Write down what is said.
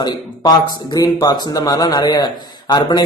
Parks, green parks, இந்த மாதிரிலாம் நிறைய அர்பனைசேஷன்.